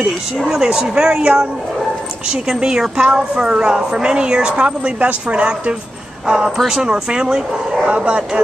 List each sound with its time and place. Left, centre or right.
0.4 s a woman's voice: centre
7.8 s a woman's voice: right